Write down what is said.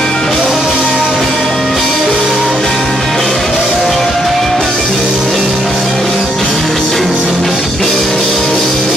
(no speech)